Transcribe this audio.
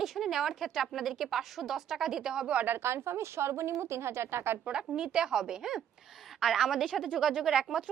নেওয়ার ক্ষেত্রে আপনাদেরকে 510 টাকা দিতে হবে। অর্ডার কনফার্মে সর্বনিম্ন 3000 টাকার প্রোডাক্ট নিতে হবে। হ্যাঁ, আর আমাদের সাথে যোগাযোগের একমাত্র